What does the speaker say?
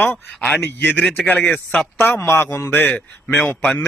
ఆయన్ని ఎదిరించగలిగే సత్తా మాకుంది. మేము పందెం.